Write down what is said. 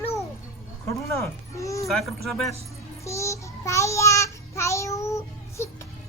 खडू ना. काय करतोस अभ्यास? 3, 5, 5, 6.